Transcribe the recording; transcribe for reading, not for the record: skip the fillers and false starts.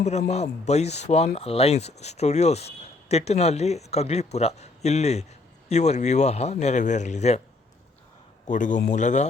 ಸಂಭ್ರಮ ಬೈಸ್ವಾನ್ lines studios, ತಿಟ್ಟನಹಳ್ಳಿ, Kaggalipura ಇಲ್ಲಿ ಇವರ ವಿವಾಹ ನೆರವೇರಲಿದೆ. ಕೊಡಗು ಮೂಲದ.